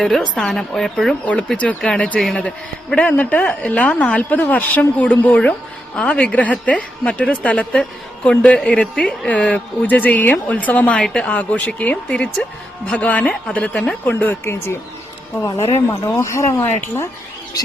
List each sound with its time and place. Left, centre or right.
0.0 s a woman's voice: centre
1.2 s a woman's voice: centre
16.2 s speech: left
16.6 s speech: left